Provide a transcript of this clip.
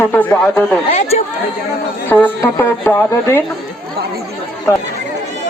দুটো বাঁধে দিন, চোখ দুটো বাঁধে দিন।